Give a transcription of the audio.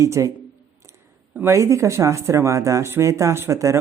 ಜೈ. ವೈದಿಕ ಶಾಸ್ತ್ರವಾದ ಶ್ವೇತಾಶ್ವತರ.